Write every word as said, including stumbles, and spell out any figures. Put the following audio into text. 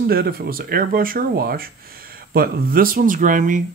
Did, if it was an airbrush or a wash, but this one's grimy.